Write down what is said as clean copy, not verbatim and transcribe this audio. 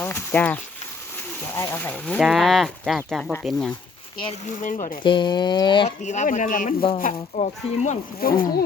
จ้า เดี๋ยวอ้ายเอาให้ จ้าจ้าจ้าบ่เป็นหยัง แกอยู่แม่นบ่เนี่ย เจ๊ บ่ตีว่าบ่แก นั่นแหละมัน บ่ ออกสีม่วงสีชมพู